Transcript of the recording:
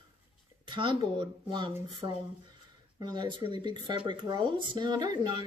Cardboard one from one of those really big fabric rolls. Now I don't know